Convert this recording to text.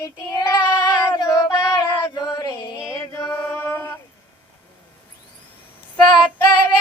टिळा जो बाळा जो रे जो. सातव्या.